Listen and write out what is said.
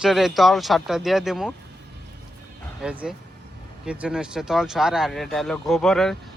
এই তরল সারটা দিয়ে দেবো। এই যে কিছু হচ্ছে তরল সার, আর এটা হলো গোবরের।